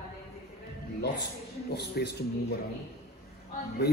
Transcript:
Lots of space to move around. Very